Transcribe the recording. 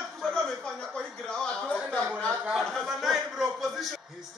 Bado amefanya kwa hii ground. Number 9, bro, position.